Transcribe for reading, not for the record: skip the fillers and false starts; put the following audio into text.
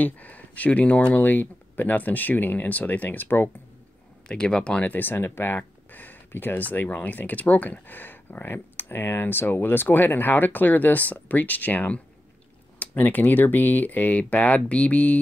Shooting normally, but nothing's shooting, and so they think it's broke. They give up on it. They send it back because they wrongly think it's broken. All right, and so let's go ahead and how to clear this breech jam. And it can either be a bad BB.